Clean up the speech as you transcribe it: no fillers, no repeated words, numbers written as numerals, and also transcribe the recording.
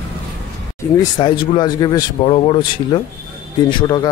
চিংড়ির সাইজগুলো আজকে বেশ বড় বড় ছিল, 300 টাকা।